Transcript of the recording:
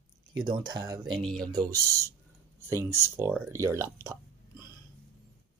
You don't have any of those things for your laptop.